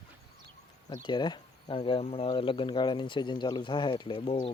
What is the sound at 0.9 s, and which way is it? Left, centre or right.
Speech, centre.